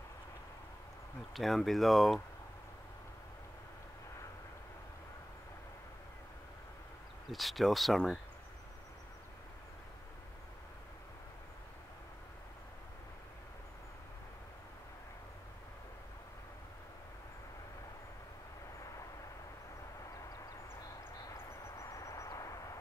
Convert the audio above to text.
But down below, it's still summer.